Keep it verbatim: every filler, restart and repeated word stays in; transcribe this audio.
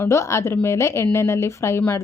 ಅದ್ರ ಮೇಲೆ ಎಣ್ಣೆಯಲ್ಲಿ ಫ್ರೈ ಮಾಡಿ.